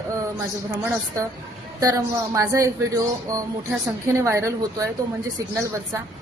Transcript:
माझं भ्रमण असतं. तर माझा एक व्हिडिओ मोठ्या संख्येने व्हायरल होतोय, तो म्हणजे सिग्नलवरचा.